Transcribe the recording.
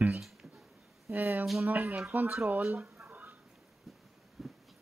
Hon har ingen kontroll.